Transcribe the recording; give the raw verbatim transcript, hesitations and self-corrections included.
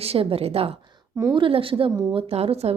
ಬರೆದ ಮೂರು ಲಕ್ಷದ ಮೂವತ್ತಾರು ಸಾವಿರ.